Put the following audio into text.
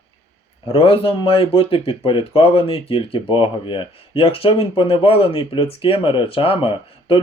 Розум має бути підпорядкований тільки Богові. Якщо він поневолений плотськими речами, то